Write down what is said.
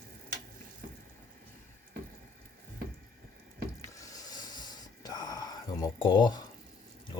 자, 이거 먹고.